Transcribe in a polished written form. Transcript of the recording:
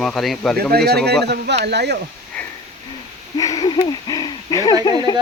Mga kalingap, galing kami doon sa baba. Sa baba, ang layo. Diyan tayo kanina.